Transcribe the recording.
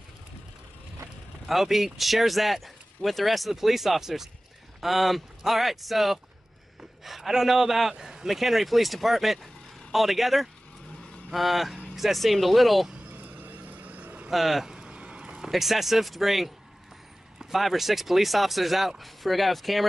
I hope he shares that with the rest of the police officers. All right, so I don't know about McHenry Police Department altogether, because that seemed a little excessive to bring 5 or 6 police officers out for a guy with camera.